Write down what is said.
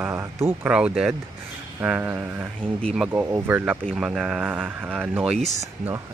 too crowded. Hindi mag-overlap yung mga noise, no?